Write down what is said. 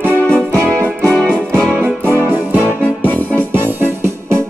(no speech)